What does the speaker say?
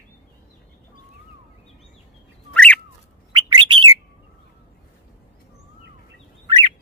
(no speech)